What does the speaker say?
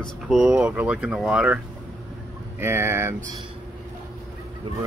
It's a pool overlooking the water, and the